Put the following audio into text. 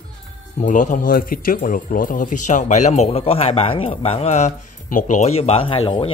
Một lỗ thông hơi phía trước và một lỗ thông hơi phía sau. 701 nó có hai bản nha, bản một lỗ với bản hai lỗ nha.